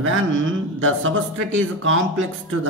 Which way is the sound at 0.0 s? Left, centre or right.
Right.